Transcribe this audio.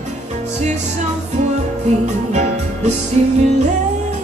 C'est 100 fois pire de simuler.